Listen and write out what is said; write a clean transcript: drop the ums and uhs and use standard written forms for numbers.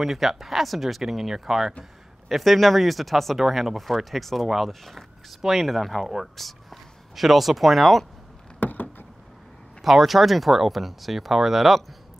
When you've got passengers getting in your car, if they've never used a Tesla door handle before, it takes a little while to explain to them how it works. Should also point out, power charging port open. So you power that up.